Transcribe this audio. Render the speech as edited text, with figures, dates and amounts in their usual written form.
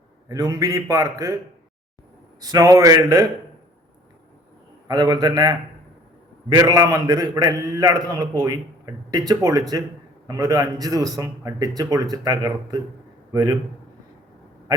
Lumbini park, snow world, അതേപോലെ തന്നെ ബിർള മന്ദിർ, ഇവിടെ എല്ലായിടത്തും നമ്മൾ പോയി അടിച്ച് പൊളിച്ച് നമ്മളൊരു 5 ദിവസം അടിച്ച് പൊളിച്ച് തകർത്ത് വരും.